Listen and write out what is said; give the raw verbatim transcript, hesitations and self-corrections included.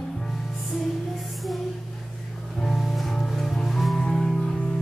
Same mistake.